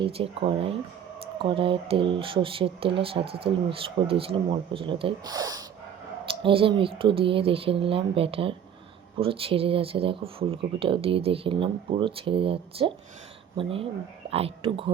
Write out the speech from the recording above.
এই যে কড়াইয়ের তেল, সর্ষের তেল আর সাদা তেল মিক্সড করে দিয়েছিলাম, অল্প ছিল তাই। এই যে আমি একটু দিয়ে দেখে নিলাম, ব্যাটার পুরো ছেড়ে যাচ্ছে। দেখো ফুলকপিটাও দিয়ে দেখে নিলাম, পুরো ছেড়ে যাচ্ছে, মানে আর একটু।